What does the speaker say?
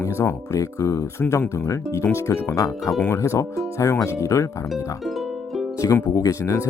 해서 브레이크 순정 등을 이동시켜 주거나 가공을 해서 사용하시기를 바랍니다. 지금 보고 계시는